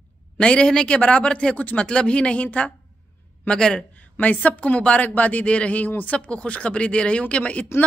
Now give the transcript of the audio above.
नहीं रहने के बराबर थे, कुछ मतलब ही नहीं था। मगर मैं सबको मुबारकबादी दे रही हूँ, सबको खुशखबरी दे रही हूँ कि मैं इतना।